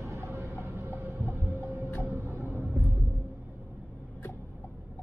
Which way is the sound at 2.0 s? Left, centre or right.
Right.